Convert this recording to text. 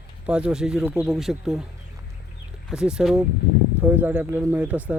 5 वर्षाची रोपं बघू शकतो. अशी सर्व फळझाडे आपल्याला मिळत असतात.